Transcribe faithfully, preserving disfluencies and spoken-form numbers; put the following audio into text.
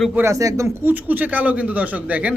উপরে আছে একদম কুচকুচে কালো কিন্তু দর্শক দেখেন।